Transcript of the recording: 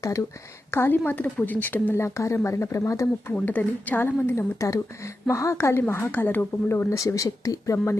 కాళీమాతను పూజించడం వల్ల అకాల మరణ ప్రమాదం ముప్పు ఉండదని చాలామంది నమ్ముతారు. మహాకాళి మహాకాల రూపంలో ఉన్న శివశక్తి బ్రహ్మ.